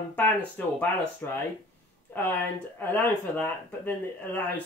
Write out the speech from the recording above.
banister or balustrade, and allowing for that, but then it allows